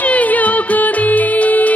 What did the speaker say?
有个你。